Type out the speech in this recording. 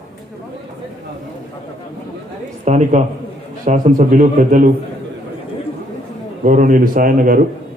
స్థానిక శాసనసభ్యులు పెద్దలు గౌరవనీయులు సాయన్న గారు.